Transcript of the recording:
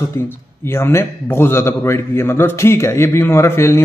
ये हमने बहुत ज़्यादा प्रोवाइड की है, मतलब ठीक है, ये बीम हमारा फेल नहीं।